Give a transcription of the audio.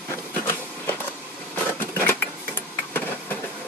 (no speech)